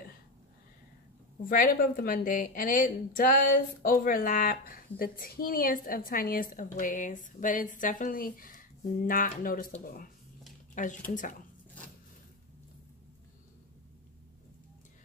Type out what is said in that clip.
Right above the Monday, and it does overlap the teeniest of tiniest of ways, but it's definitely not noticeable, as you can tell.